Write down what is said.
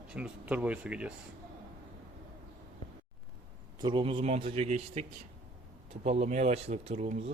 Şimdi turboyu sökeceğiz. Turbomuzu montaja geçtik. Toparlamaya başladık turbomuzu.